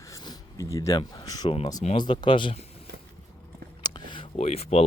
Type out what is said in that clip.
Підійдемо, що в нас Mazda каже. Ой, впала.